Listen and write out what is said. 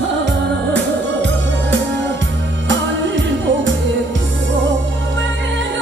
갈고개.